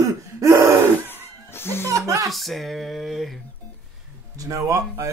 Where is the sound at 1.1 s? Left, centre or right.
Left.